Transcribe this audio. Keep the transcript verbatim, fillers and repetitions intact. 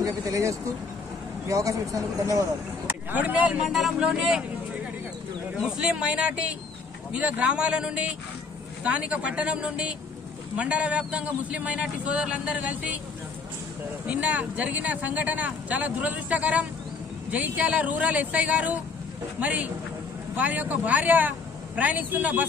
చెప్పి తెలియజేస్తూ ఈ అవకాశం ఇచ్చినందుకు ధన్యవాదాలు. కొడిమ్యాల్ మండలంలోని ముస్లిం మైనార్టీ వివిధ గ్రామాల నుండి, స్థానిక పట్టణం నుండి మండల వ్యాప్తంగా ముస్లిం మైనార్టీ సోదరులందరూ కలిసి నిన్న జరిగిన సంఘటన చాలా దురదృష్టకరం. జగిత్యాల రూరల్ ఎస్ఐ గారు మరి వారి యొక్క భార్య ప్రయాణిస్తున్న బస్సు.